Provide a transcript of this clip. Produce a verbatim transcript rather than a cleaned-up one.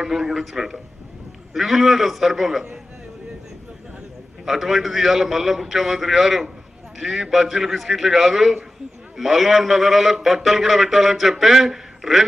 నూరు కూడా ఇచ్చినట్ట, మిగులున్నట్ట సరిపోగా. అటువంటిది ఇవాళ మళ్ళా ముఖ్యమంత్రి గారు ఈ బజ్జీలు బిస్కెట్లు కాదు, మల్వాన్ మనరాలకు బట్టలు కూడా పెట్టాలని చెప్పి రెండు.